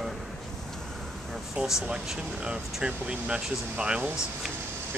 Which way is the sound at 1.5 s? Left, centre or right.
Centre.